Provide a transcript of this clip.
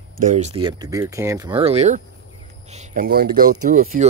There's the empty beer can from earlier. I'm going to go through a few